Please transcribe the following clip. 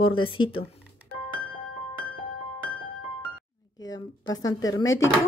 Bordecito. Queda bastante hermético.